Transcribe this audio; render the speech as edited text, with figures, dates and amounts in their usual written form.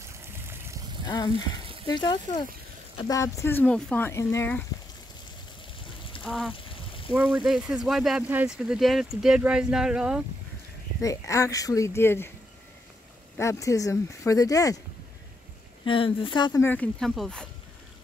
There's also a baptismal font in there. Where would they, it says, why baptize for the dead if the dead rise not at all? They actually did baptism for the dead. And the South American temples